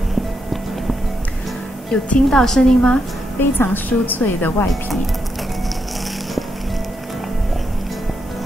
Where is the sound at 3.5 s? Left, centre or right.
Left.